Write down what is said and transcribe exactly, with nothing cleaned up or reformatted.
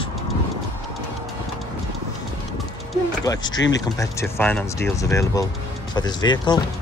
We've got extremely competitive finance deals available for this vehicle.